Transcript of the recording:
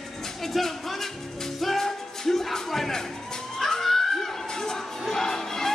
And tell him, honey, sir, you out right now. You out, you out, you out.